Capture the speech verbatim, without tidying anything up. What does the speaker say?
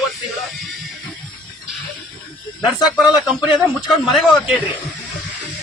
ತಿಂಗಳು ನಡ್ಸಕ್ ಬರಲ್ಲ ಕಂಪನಿ ಅಂದ್ರೆ ಮುಚ್ಕೊಂಡ್ ಮನೆಗೆ ಹೋಗಕ್ ಹೇಳ್ರಿ.